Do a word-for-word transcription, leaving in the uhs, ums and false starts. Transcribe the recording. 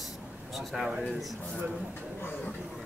It's just how it is. Um,